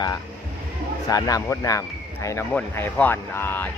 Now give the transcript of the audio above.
สาดน้ำหดน้ำให้น้ำมนต์ให้พร